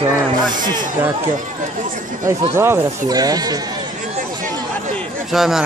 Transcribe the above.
Cacchio. I fotografi, eh. Cioè, ma.